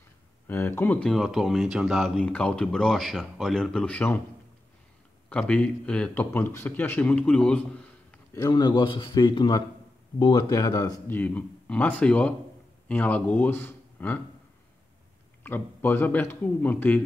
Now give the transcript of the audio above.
Como eu tenho atualmente andado em calto e brocha, olhando pelo chão, acabei topando com isso aqui, achei muito curioso. É um negócio feito na boa terra de Maceió, em Alagoas, né? Após aberto,